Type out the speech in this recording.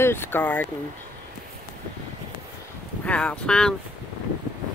Rose garden. Wow, finally.